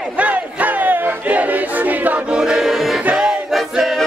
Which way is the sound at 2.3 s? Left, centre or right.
Centre.